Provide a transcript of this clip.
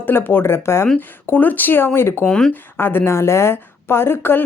போடுறப்ப குளிர்ச்சியாகவும் இருக்கும். அதனால பருக்கள்.